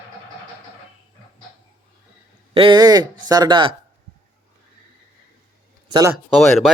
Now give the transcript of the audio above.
ए ए सरडा, चला हो बाहेर, बाय.